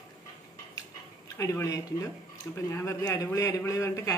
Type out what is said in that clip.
അടിപൊളിയായിട്ടുണ്ട്. അപ്പം ഞാൻ വെറുതെ അടിപൊളി അടിപൊളി പറഞ്ഞിട്ട്.